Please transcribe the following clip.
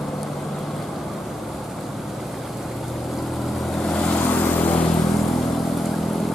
(no speech)